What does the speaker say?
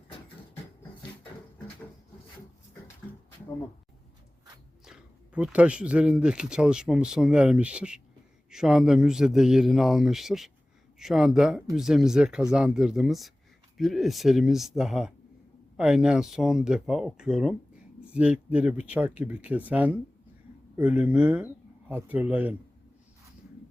Tamam. Bu taş üzerindeki çalışmamız sona ermiştir. Şu anda müzede yerini almıştır. Şu anda müzemize kazandırdığımız bir eserimiz daha. Aynen son defa okuyorum. Zevkleri bıçak gibi kesen ölümü hatırlayın.